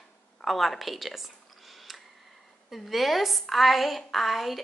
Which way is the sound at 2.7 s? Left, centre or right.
Centre.